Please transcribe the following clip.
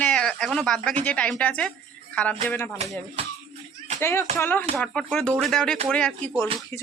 এখনও বাদ বাকি যে টাইমটা আছে খারাপ যাবে না ভালো যাবে। যাই হোক চলো ঝটপট করে দৌড়ে দৌড়ে করে আর কি করবো কিছু।